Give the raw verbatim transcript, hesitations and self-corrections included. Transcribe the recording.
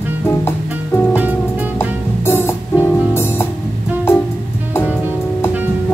(no speech)